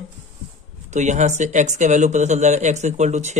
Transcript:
तो यहाँ से x का वैल्यू पता चल जाएगा, x equal to 6।